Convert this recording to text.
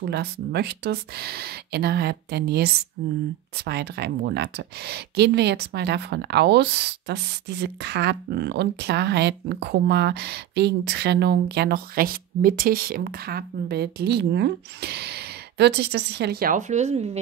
Zulassen möchtest innerhalb der nächsten 2, 3 Monate. Gehen wir jetzt mal davon aus, dass diese Karten, Unklarheiten, Kummer wegen Trennung ja noch recht mittig im Kartenbild liegen. Wird sich das sicherlich auflösen, wie wir